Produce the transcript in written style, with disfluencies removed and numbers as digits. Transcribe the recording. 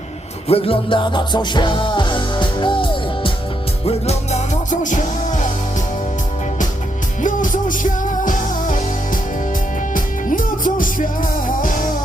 Wygląda nocą świat. Ej! Wygląda nocą świat. Nocą świat. Nocą świat.